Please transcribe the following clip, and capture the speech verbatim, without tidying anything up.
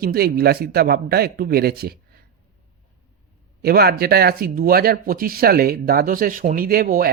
কিন্তু এই বিলাসিতা ভাবটা একটু বেড়েছে। এবার যেটায় আসি, দু হাজার পঁচিশ সালে দ্বাদশে শনিদেব ও।